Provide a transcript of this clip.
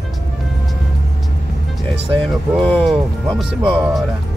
E é isso aí, meu povo. Vamos embora.